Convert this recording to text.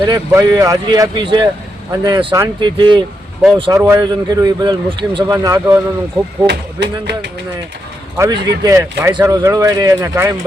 દરેક ભાઈઓએ હાજરી આપી છે અને શાંતિથી બહુ સારું આયોજન કર્યું, એ બદલ મુસ્લિમ સમાજના આગેવાનોનું ખૂબ ખૂબ અભિનંદન અને આવી જ રીતે ભાઈચારો જળવાઈ રહે અને કાયમ.